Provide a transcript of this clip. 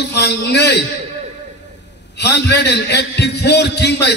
Phangwi 184 king bai.